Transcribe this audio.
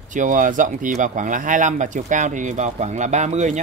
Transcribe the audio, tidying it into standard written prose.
Chiều rộng thì vào khoảng là 25 và chiều cao thì vào khoảng là 30 nhé.